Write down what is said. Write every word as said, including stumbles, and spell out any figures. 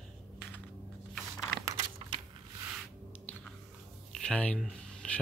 Chain.